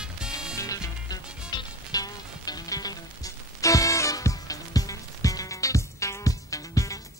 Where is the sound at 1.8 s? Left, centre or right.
Left.